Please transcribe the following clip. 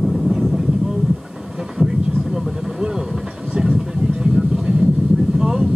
Is the richest woman in the world, 6 billion, 800 million. Oh.